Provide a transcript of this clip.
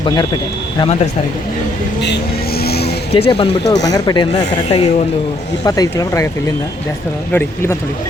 ಬಂಗಾರಪೇಟೆ ಗ್ರಾಮಾಂತರ ಸಾರಿಗೆ. KGF ಬಂದ್ಬಿಟ್ಟು ಬಂಗಾರಪೇಟೆಯಿಂದ ಕರೆಕ್ಟಾಗಿ ಒಂದು 25 ಕಿಲೋಮೀಟ್ರ್ ಆಗುತ್ತೆ ಇಲ್ಲಿಂದ ಜಾಸ್ತಿ. ನೋಡಿ, ಇಲ್ಲಿ ಬಂತು ನೋಡಿ.